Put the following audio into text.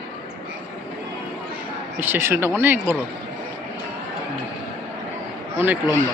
স্টেশনটা অনেক বড়, অনেক লম্বা।